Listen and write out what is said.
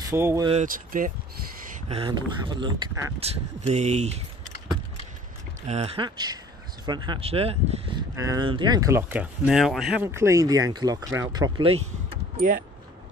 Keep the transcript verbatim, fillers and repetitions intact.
Forward a bit, and we'll have a look at the uh, hatch, the front hatch there, and the anchor locker. Now, I haven't cleaned the anchor locker out properly yet.